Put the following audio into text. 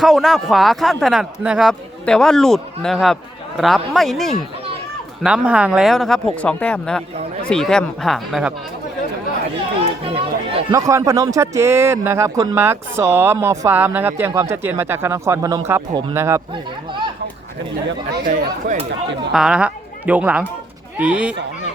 เข้าหน้าขวาข้างถนัดนะครับ แต่ว่าหลุดนะครับ รับไม่นิ่ง นำห่างแล้วนะครับ6-2 แต้มนะครับ4แต้มห่างนะครับ นครพนมชัดเจนนะครับ คุณมาร์คสอมอฟาร์มนะครับ แจ้งความชัดเจนมาจากนครพนมครับผมนะครับ นะฮะโยงหลังตี